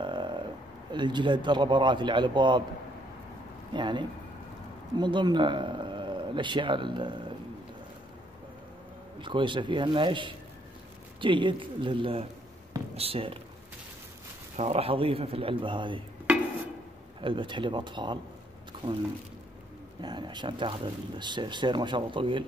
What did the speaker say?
الجلد، الربرات اللي على الأبواب. يعني من ضمن الأشياء الكويسة فيها انه إيش؟ جيد للسير. فراح اضيفه في العلبة هذه، علبة حليب أطفال، تكون يعني عشان تاخذ السير، السير ما شاء الله طويل.